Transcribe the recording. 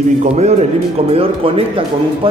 Living comedor, el living comedor conecta con un patio.